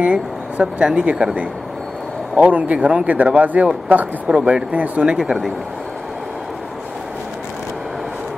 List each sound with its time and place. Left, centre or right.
0.0 s speech: right
4.3 s speech: centre
5.0 s speech: centre